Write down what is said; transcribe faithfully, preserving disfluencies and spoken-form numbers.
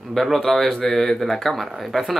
Verlo a través de, de la cámara. Me parece una